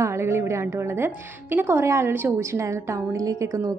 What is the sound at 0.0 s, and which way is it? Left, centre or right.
A woman's voice, right.